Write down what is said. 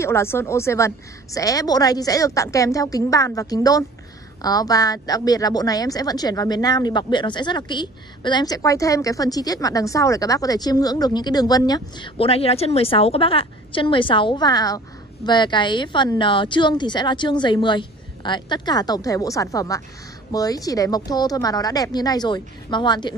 Hiệu là Sơn O7. Bộ này thì sẽ được tặng kèm theo kính bàn và kính đôn. Và đặc biệt là bộ này em sẽ vận chuyển vào miền Nam thì bọc điện nó sẽ rất là kỹ. Bây giờ em sẽ quay thêm cái phần chi tiết mặt đằng sau để các bác có thể chiêm ngưỡng được những cái đường vân nhé. Bộ này thì là chân 16 các bác ạ. Chân 16 và về cái phần chương thì sẽ là chương dày 10. Đấy, tất cả tổng thể bộ sản phẩm ạ. Mới chỉ để mộc thô thôi mà nó đã đẹp như này rồi, mà hoàn thiện.